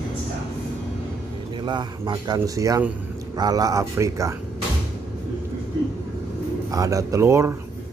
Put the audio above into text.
Inilah makan siang ala Afrika. Ada telur.